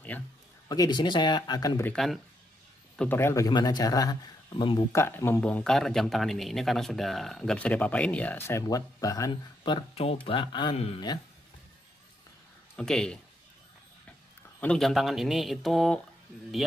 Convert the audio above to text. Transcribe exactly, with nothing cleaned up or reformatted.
Ya. Oke, di sini saya akan berikan tutorial bagaimana cara membuka, membongkar jam tangan ini. Ini karena sudah nggak bisa diapa-apain ya, saya buat bahan percobaan ya. Oke. Untuk jam tangan ini itu dia